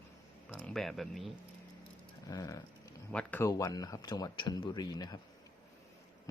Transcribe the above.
หลังแบบแบบนี้ วัดเคอวันนะครับ จังหวัดชลบุรีนะครับ